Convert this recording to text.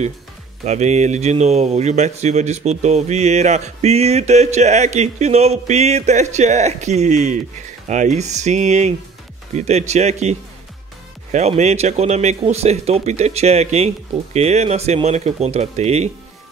Lá vem ele de novo. O Gilberto Silva disputou. Vieira. Peter Cech. De novo, Peter Cech. Aí sim, hein? Peter Cech. Realmente a Konami consertou o Peter Cech, hein? Porque na semana que eu contratei,